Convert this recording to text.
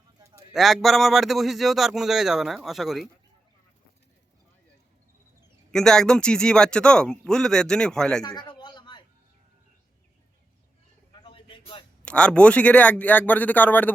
একবার আমার বাড়িতে বসেছি যেহেতু, আর কোনো জায়গায় যাবে না আশা করি। কিন্তু একদম চিচি বাচ্চা তো, বুঝলি তো, এর জন্যই ভয় লাগছে। আর বসি গেড়ে একবার যদি কারোর বাড়িতে।